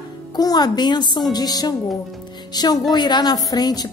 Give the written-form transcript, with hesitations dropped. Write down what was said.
com a bênção de Xangô. Xangô irá na frente.